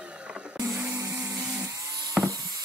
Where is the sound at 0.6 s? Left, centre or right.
Right.